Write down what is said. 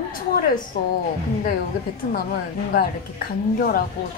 엄청 화려했어. 근데 여기 베트남은 뭔가 이렇게 간결하고.